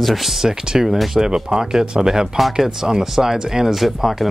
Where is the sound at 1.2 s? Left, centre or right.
Centre.